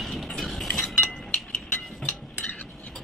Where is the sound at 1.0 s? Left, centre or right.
Centre.